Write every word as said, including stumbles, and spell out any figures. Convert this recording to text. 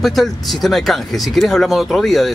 Después está el sistema de canje. Si querés hablamos otro día de